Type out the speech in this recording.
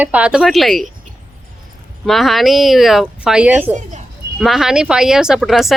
పాత బట్టలు అవి. మా హాని 5 ఇయర్స్, మా హాని 5 ఇయర్స్ అప్పుడు డ్రెస్.